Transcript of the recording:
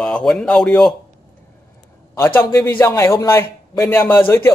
Huấn Audio. Ở trong cái video ngày hôm nay, bên em giới thiệu.